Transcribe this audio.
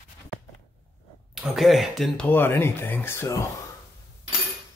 Okay, didn't pull out anything, so.